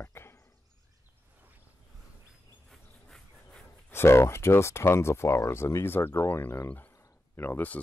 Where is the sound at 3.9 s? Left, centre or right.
Left.